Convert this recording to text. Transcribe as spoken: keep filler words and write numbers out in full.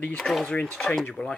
These drawers are interchangeable. I